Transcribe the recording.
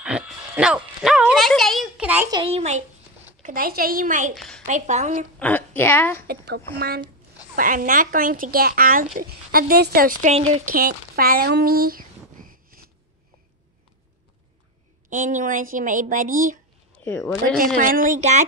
No, no. Can I show you my phone? Yeah. With Pokemon. But I'm not going to get out of this so strangers can't follow me. And you want to see my buddy? Which What is it? I finally got.